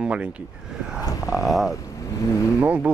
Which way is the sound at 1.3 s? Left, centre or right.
Centre.